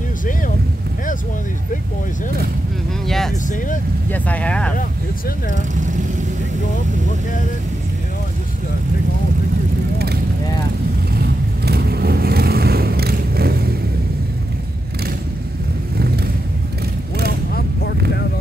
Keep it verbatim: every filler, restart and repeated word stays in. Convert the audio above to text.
Museum has one of these big boys in it. Mm-hmm, yes. Have you seen it? Yes, I have. Yeah, it's in there. You can go up and look at it, you know, and just uh, take all the pictures you want. Yeah. Well, I'm parked down